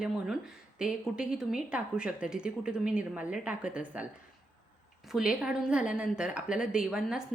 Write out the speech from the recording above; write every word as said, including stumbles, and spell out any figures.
म्हणून ते कुठेही तुम्ही टाकू शकता, जिथे कुठे तुम्ही निर्माल्य टाकत असाल. फुले काढून झाल्यानंतर आपल्याला देवांना.